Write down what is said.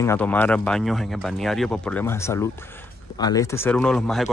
A tomar baños en el balneario por problemas de salud. Al este ser uno de los más